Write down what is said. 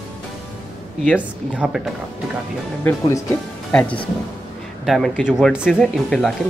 Years यहाँ पे टिका दिया हमने, बिल्कुल इसके एजेस पर, डायमंड के जो वर्टिसेस है इन पे लाके।